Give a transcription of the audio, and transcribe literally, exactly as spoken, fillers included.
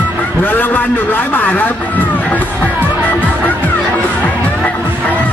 เงินรางวัลหนึ่งร้อยบาทครับ